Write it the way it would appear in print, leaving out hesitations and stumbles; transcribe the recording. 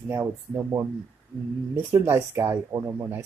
Now it's no more Mr. Nice Guy or No More Nice.